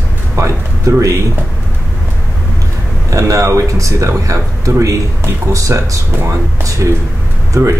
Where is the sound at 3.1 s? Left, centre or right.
Right.